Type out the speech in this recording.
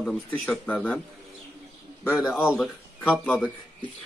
Tişörtlerden böyle aldık, katladık. İki.